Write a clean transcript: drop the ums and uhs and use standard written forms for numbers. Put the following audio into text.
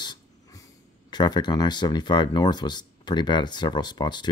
Traffic on I-75 North was pretty bad at several spots too.